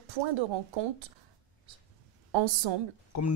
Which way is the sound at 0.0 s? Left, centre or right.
Right.